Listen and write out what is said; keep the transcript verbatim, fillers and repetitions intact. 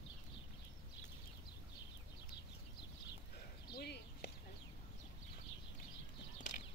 بوری.